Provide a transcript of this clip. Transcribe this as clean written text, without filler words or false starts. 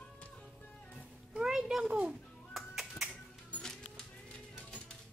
Right, Dunkel.